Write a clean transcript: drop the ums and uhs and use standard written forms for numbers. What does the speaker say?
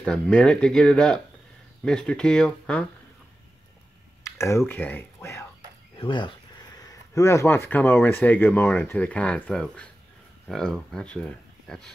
A minute to get it up, Mr. Teal, huh? Okay, well, who else? Who else wants to come over and say good morning to the kind folks? Uh-oh, that's